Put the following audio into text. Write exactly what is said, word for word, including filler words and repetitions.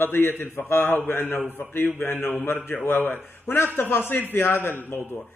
قضية الفقاهة وبأنه فقيه وبأنه مرجع و هناك تفاصيل في هذا الموضوع.